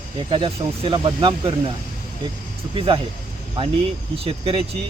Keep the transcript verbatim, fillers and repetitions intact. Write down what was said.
एखाद्या संस्थेला बदनाम करणं हे चुकीचं आहे आणि ही शेतकऱ्याची.